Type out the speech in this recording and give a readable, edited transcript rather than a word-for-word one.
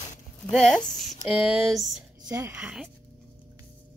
This is... Is that a hat?